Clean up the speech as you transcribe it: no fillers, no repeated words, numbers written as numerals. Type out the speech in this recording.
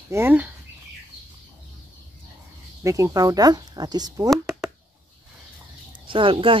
Then baking powder, a teaspoon. So I'll go